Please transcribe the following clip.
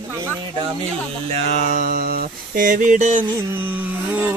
ഇടമില്ല എവിടെ നിന്നു.